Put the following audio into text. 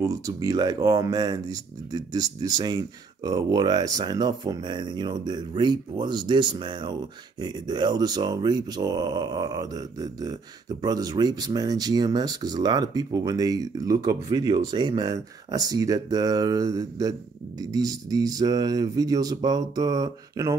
To be like, oh man, this ain't what I signed up for, man. And you know, the rape, what is this, man? Oh, the elders are rapists, or are the brothers rapists, man, in GMS? Because a lot of people, when they look up videos, hey man, I see that these videos about you know,